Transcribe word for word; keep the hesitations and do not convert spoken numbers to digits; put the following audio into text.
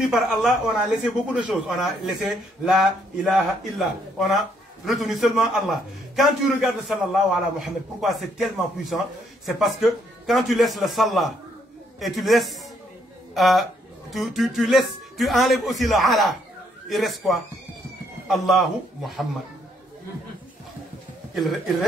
Par Allah, on a laissé beaucoup de choses. On a laissé la ilaha illa. On a retenu seulement Allah. Quand tu regardes sallallahu ala Muhammad, pourquoi c'est tellement puissant? C'est parce que quand tu laisses le sallah et tu laisses, euh, tu, tu, tu laisses, tu enlèves aussi le ala, il reste quoi? Allahu Muhammad. Il, il reste.